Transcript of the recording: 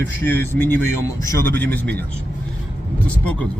Zmienimy ją, w środę będziemy zmieniać. No to spoko.